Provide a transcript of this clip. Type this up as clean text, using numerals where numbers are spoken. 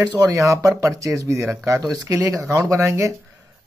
और यहाँ पर परचेज भी दे रखा है। तो इसके लिए एक अकाउंट बनाएंगे।